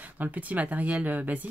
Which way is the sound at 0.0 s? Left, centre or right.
Right.